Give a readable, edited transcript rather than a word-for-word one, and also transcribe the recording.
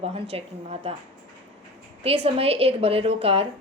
વાહન ચેકિંગમાં હતા. તે સમયે એક બલેરો કાર.